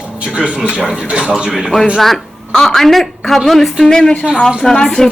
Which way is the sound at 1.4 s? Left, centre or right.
Centre.